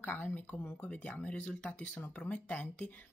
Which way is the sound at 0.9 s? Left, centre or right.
Left.